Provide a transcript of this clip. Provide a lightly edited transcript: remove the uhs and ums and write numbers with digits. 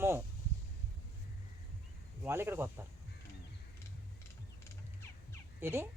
వాళ్ళు ఇక్కడికి వస్తారు. ఇది.